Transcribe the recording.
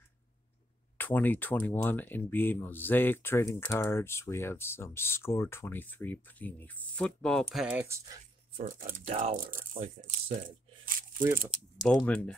2021 NBA Mosaic trading cards. We have some Score 23 Panini football packs for $1, like I said. We have Bowman.